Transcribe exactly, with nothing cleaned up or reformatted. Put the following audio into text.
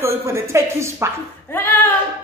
Going for the Turkish bath. Yeah.